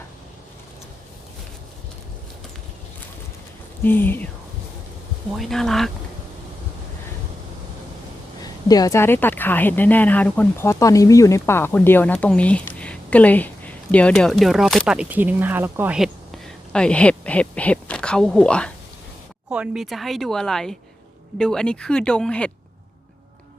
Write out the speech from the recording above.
นี่ โอ้ยน่ารัก เดี๋ยวจะได้ตัดขาเห็ดแน่ๆนะคะทุกคน เพราะตอนนี้มีอยู่ในป่าคนเดียวนะตรงนี้ ก็เลยเดี๋ยวรอไปตัดอีกทีนึงนะคะ แล้วก็เห็ด เอ้ยเห็บเข้าหัว คนบีจะให้ดูอะไร ดูอันนี้คือดงเห็ด